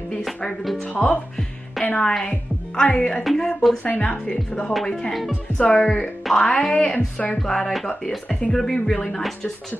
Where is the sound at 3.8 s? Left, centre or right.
Left.